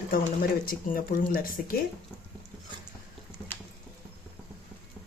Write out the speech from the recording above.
தகுந்த மாதிரி வச்சுக்கோங்க புழுங்கல் அரிசிக்கு.